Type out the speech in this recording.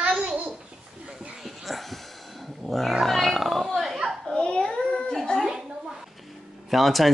Wow. Valentine's